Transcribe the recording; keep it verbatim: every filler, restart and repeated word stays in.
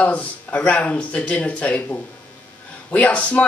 Us around the dinner table. We are smiling.